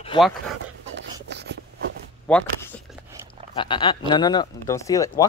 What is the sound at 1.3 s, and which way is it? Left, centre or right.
Writing, right.